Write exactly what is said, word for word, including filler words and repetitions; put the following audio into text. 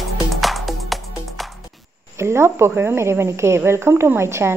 எல்லா புகழும் இறைவனுக்கே. Welcome to my channel.